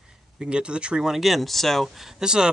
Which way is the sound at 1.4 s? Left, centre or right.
Centre.